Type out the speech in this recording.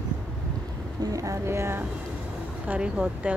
Ini area Kari Hotel.